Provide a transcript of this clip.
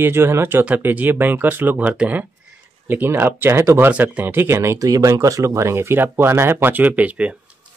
ये जो है ना चौथा पेज, ये बैंकर्स लोग भरते हैं, लेकिन आप चाहें तो भर सकते हैं, ठीक है, नहीं तो ये बैंकर्स लोग भरेंगे। फिर आपको आना है पांचवें पेज पे।